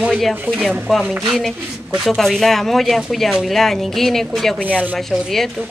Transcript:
Moja kuja mkoa mwingine, kutoka wilaya moja kuja wilaya nyingine, kuja kwenye halmashauri yetu.